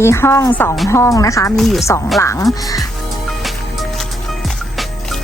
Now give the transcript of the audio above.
มีห้องสองห้องนะคะ มีอยู่สองหลัง